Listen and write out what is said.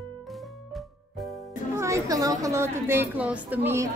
Hi, hello, hello. Today close to me.